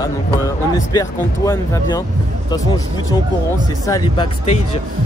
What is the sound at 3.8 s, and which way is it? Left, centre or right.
Speech, centre.